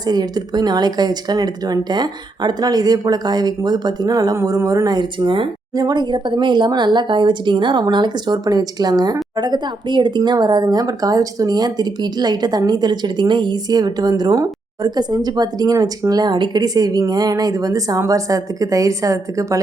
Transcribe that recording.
சரி எடுத்துகிட்டு போய் நாளை காய வச்சுக்கலாம்னு எடுத்துகிட்டு வந்துட்டேன். அடுத்த நாள் இதே போல் காய வைக்கும்போது பார்த்திங்கன்னா நல்லா மொறு மொறுன்னு ஆயிடுச்சுங்க. கொஞ்சம் கூட ஈரப்பதமே இல்லாமல் நல்லா காய வச்சிட்டிங்கன்னா ரொம்ப நாளைக்கு ஸ்டோர் பண்ணி வச்சுக்கலாங்க. வடகத்தை அப்படியே எடுத்திங்கன்னா வராதுங்க. பட் காய வச்ச துணியை திருப்பிட்டு லைட்டாக தண்ணி தெளிச்சு எடுத்திங்கன்னா ஈஸியாக விட்டு வந்துடும். ஒருக்கா செஞ்சு பார்த்துட்டிங்கன்னு வச்சுக்கோங்களேன், அடிக்கடி செய்வீங்க. ஏன்னா இது வந்து சாம்பார் சாதத்துக்கு, தயிர் சாதத்துக்கு, பழைய